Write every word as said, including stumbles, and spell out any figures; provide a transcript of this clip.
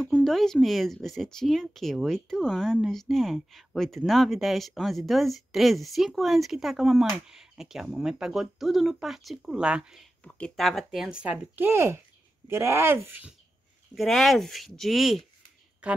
Com dois meses, você tinha o quê? Oito anos, né? Oito, nove, dez, onze, doze, treze, cinco anos que tá com a mamãe. Aqui, ó, a mamãe pagou tudo no particular, porque tava tendo, sabe o quê? Greve, greve de